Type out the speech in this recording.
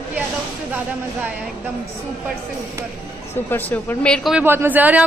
किया था उससे ज़्यादा मज़ा आया, एकदम सुपर से ऊपर। सुपर से ऊपर। मेरे को भी बहुत मजा आया। और यहाँ।